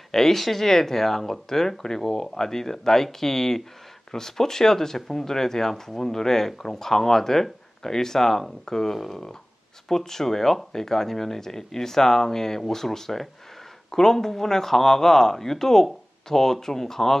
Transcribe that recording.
ACG에 대한 것들, 그리고 나이키 그런 스포츠웨어드 제품들에 대한 부분들의 그런 강화들, 그러니까 일상 그 스포츠웨어, 그러니까 아니면 이제 일상의 옷으로서의 그런 부분의 강화가 유독 더 좀 강하게.